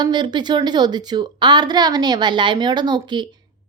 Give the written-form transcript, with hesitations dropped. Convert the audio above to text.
വീർപ്പിച്ചുകൊണ്ട് ചോദിച്ചു. ആർദ്ര അവനെ വല്ലായ്മയോടെ നോക്കി.